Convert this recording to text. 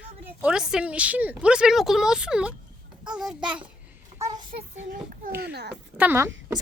Orası senin işin. Burası benim okulum olsun mu? Olur der. Orası senin okulun olsun. Tamam.